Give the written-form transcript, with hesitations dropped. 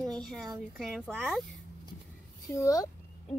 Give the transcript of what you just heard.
We have Ukrainian flag, tulip.